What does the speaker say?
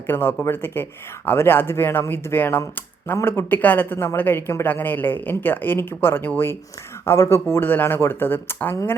നോക്കുമ്പോഴത്തേക്ക് അവർ അത് വേണം ഇത് വേണം. നമ്മൾ കുട്ടിക്കാലത്ത് നമ്മൾ കഴിക്കുമ്പോഴങ്ങനെയല്ലേ, എനിക്ക് കുറഞ്ഞു പോയി, അവൾക്ക് കൂടുതലാണ് കൊടുത്തത്, അങ്ങനെ.